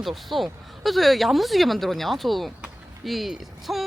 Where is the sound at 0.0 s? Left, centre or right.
Centre.